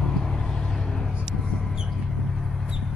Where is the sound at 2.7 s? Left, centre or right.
Centre.